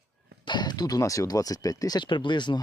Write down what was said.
Тут у нас його 25 тисяч приблизно.